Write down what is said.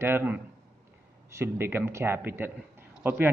Term should become capital. Hope you.